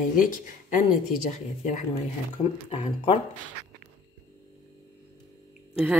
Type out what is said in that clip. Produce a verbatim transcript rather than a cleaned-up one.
ليك النتيجة خياتي، راح نوريها لكم عن قرب.